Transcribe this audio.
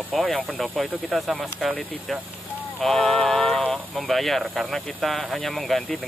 Yang pendopo itu kita sama sekali tidak membayar karena kita hanya mengganti.